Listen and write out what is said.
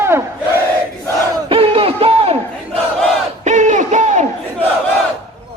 Hindustan, Hindustan.